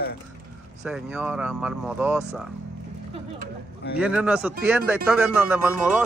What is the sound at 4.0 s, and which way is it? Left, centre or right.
Speech, centre.